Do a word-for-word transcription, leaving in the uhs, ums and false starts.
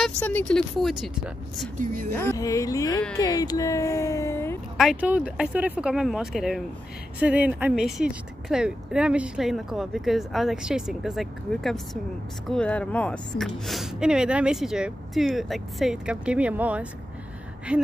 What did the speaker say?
Have something to look forward to tonight. Do we? Yeah. Haley and Caitlin. I told, I thought I forgot my mask at home. So then I messaged Chloe. Then I messaged Chloe in the car because I was like stressing because like who comes to school without a mask? Mm. Anyway, then I messaged her to like say, come give me a mask. And